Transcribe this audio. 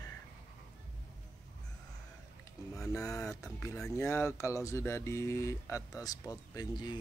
Gimana tampilannya kalau sudah di atas pot penjing?